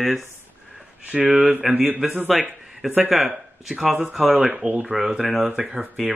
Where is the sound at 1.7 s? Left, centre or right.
Right.